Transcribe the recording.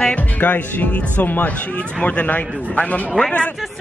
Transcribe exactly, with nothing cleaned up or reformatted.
Guys, she eats so much. She eats more than I do. I'm a, where does it?